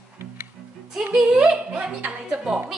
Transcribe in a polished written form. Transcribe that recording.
ชินบีแม่มีอะไรจะบอกนี่